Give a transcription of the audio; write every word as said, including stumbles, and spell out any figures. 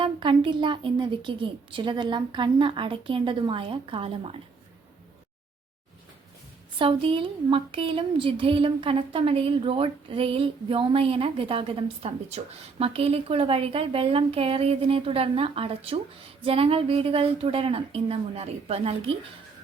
കണ്ടില്ല എന്ന് വെക്കുകയും ചിലതെല്ലാം കണ്ണ് അടയ്ക്കേണ്ടതുമായ കാലമാണ്. സൗദിയിൽ മക്കയിലും ജിദ്ദയിലും കനത്ത മഴയിൽ റോഡ്, റെയിൽ, വ്യോമയാന ഗതാഗതം സ്തംഭിച്ചു. മക്കയിലേക്കുള്ള വഴികൾ വെള്ളം കയറിയതിനെ തുടർന്ന് അടച്ചു. ജനങ്ങൾ വീടുകളിൽ തുടരണം എന്ന് മുന്നറിയിപ്പ് നൽകി.